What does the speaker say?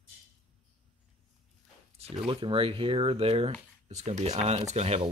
So you're looking right here, there. It's going to be on. It's going to have a